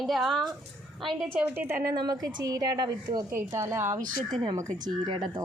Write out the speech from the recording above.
അതിന്റെ ചുവട്ടിൽ തന്നെ നമുക്ക് ചീരയുടെ വിത്തുമൊക്കെ ഇട്ടാൽ ആവശ്യത്തിന് നമുക്ക് ചീരയുടെ.